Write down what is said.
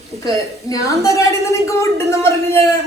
ഞാൻ തരാടി നിനക്ക് ഫുഡെന്ന് പറഞ്ഞ് ഞാൻ.